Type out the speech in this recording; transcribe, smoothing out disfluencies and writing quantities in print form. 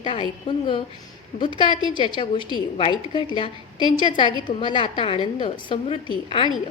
ऐकून ग. भूतकाळातील ज्याच्या गोष्टी वाईट घडल्या त्यांच्या जागी तुम्हाला आता आनंद, समृद्धी आणि